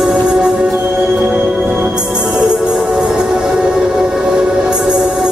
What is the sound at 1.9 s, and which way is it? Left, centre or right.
Music, centre.